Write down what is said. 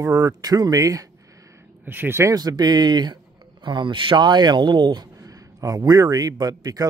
Over to me. She seems to be shy and a little weary, but because